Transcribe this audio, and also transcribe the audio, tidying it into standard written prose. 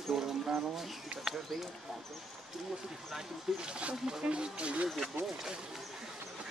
ចូលរំរារយ។